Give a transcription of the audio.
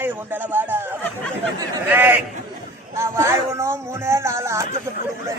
கொண்டல வாடா. நான் வாழ்வனும் 3 4 ஆட்டத்தை போடுங்கள.